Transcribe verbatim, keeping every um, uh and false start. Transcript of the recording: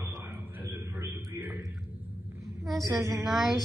As it first appeared. This isn't nice.